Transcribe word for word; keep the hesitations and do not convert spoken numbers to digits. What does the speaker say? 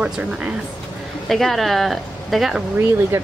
Shorts are in my ass. They got a they got a really good.